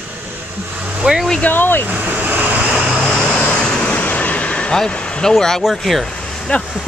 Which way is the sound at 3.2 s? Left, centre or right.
Left.